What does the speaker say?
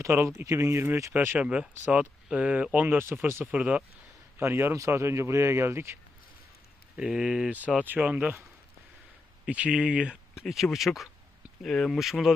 Aralık 2023 Perşembe saat 14.00'da, yani yarım saat önce buraya geldik. Saat şu anda 2, 2.30. Muşmula.